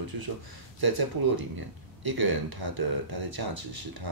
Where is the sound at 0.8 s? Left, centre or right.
Right.